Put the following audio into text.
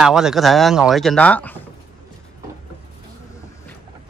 Cao quá thì có thể ngồi ở trên đó.